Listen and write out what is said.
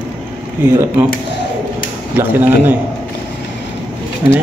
Hirap, no? Laki ng ano eh. Ano?